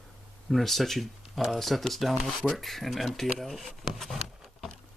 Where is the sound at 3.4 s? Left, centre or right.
Centre.